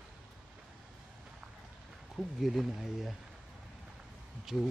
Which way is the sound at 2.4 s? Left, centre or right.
Centre.